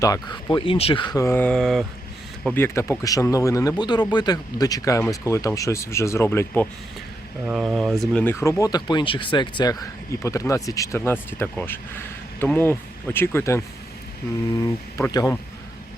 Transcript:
Так, по інших об'єктах поки що новини не буду робити. Дочекаємось, коли там щось вже зроблять по земляних роботах по інших секціях і по 13-14 також. Тому очікуйте протягом.